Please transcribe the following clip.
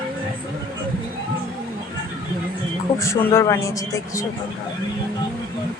খুব সুন্দর বানিয়েছে, দেখছো তোমরা।